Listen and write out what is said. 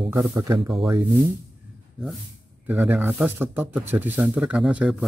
Bongkar bagian bawah ini ya, dengan yang atas tetap terjadi center karena saya buat.